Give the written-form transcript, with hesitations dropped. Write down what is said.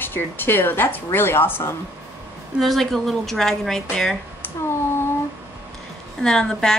Textured too. That's really awesome. And there's like a little dragon right there. Aww. And then on the back.